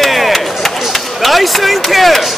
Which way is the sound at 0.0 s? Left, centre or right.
Centre.